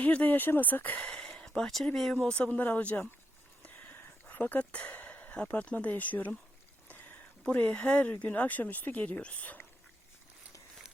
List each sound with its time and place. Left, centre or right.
0.0 s speech: left
0.9 s speech: centre
4.3 s speech: left
6.8 s a sound: left
7.4 s speech: left